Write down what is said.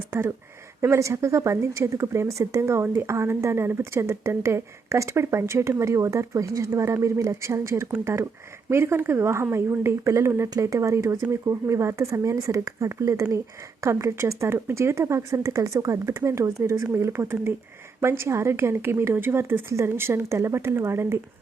వస్తారు. మిమ్మల్ని చక్కగా బంధించేందుకు ప్రేమ సిద్ధంగా ఉంది. ఆనందాన్ని అనుభూతి చెందటంటే కష్టపడి పనిచేయటం మరియు ఓదార్పు వహించడం ద్వారా మీరు మీ లక్ష్యాలను చేరుకుంటారు. మీరు కనుక వివాహం అయి ఉండి పిల్లలు ఉన్నట్లయితే వారు ఈ రోజు మీకు మీ వారితో సమయాన్ని సరిగ్గా గడపలేదని కంప్లీట్ చేస్తారు. మీ జీవిత భాగస్వామితో కలిసి ఒక అద్భుతమైన రోజుని ఈ రోజు మిగిలిపోతుంది. మంచి ఆరోగ్యానికి మీ రోజువారీ దుస్తులు ధరించడానికి తెల్ల బట్టలు వాడండి.